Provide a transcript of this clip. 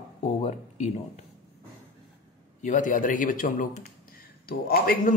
over E naught. ये बात याद रहेगी बच्चों हम लोग। तो आप एकदम।